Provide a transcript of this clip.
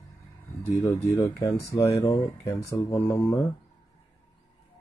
0 0 cancel ஆயிரும். Cancel பண்ணோம்னா.